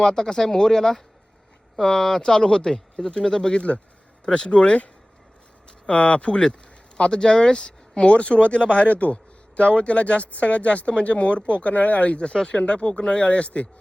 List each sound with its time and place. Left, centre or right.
0.0 s speech: centre; by 13.7 s left